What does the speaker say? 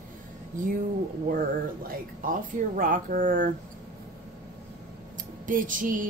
You were like off your rocker, bitchy.